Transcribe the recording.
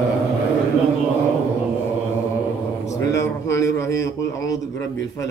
إلا الله، الله أكبر. بسم الله الرحمن الرحيم. قل أعوذ برب الفلق.